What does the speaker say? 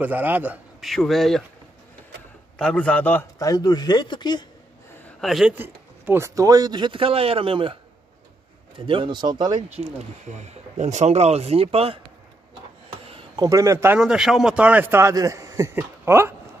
Coisa arada, bicho velho. Tá, gurizada, ó. Tá indo do jeito que a gente postou e do jeito que ela era mesmo, ó. Entendeu? Dando só um talentinho na bichona. Dando só um grauzinho pra complementar e não deixar o motor na estrada, né? Ó.